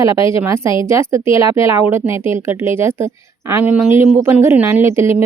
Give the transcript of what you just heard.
झाला पाहिजे मासा. हे जास्त तेल आपल्याला आवडत नाही, तेलकट लय जास्त. आम्ही मग लिंबू पण घरून आणले होते, लिंबू.